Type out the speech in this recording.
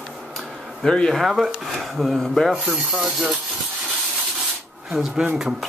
There you have it. The bathroom project has been completed.